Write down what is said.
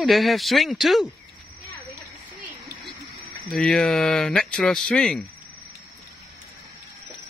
They have swing too. Yeah, we have the swing. The natural swing.